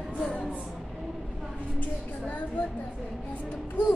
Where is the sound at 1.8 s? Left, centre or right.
Left.